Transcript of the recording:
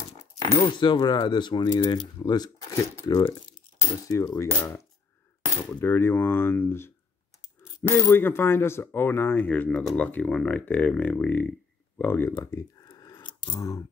No silver out of this one either. Let's kick through it. Let's see what we got. A couple dirty ones. Maybe we can find us a 09. Here's another lucky one right there. Maybe we will get lucky.